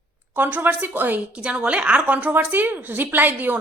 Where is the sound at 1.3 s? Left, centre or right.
Centre.